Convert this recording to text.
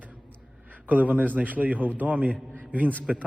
Коли вони знайшли його в домі, він спитав.